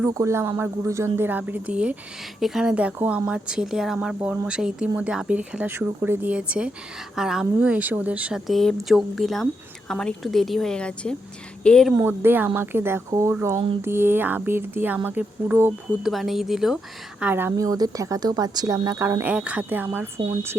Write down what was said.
শুরু করলাম আমার গুরুজনদের আবির দিয়ে। এখানে দেখো আমার ছেলে আর আমার বরমশাই ইতিমধ্যে আবির খেলা শুরু করে দিয়েছে, আর আমিও এসে ওদের সাথে যোগ দিলাম। আমার একটু দেরি হয়ে গেছে। এর মধ্যে আমাকে দেখো রং দিয়ে আবির দিয়ে আমাকে পুরো ভূত বানিয়ে দিল, আর আমি ওদের ঠেকাতেও পারছিলাম না, কারণ এক হাতে আমার ফোন ছিল।